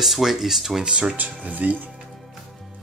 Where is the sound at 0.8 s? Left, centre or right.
Right.